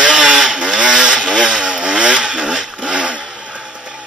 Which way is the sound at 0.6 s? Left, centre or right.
Right.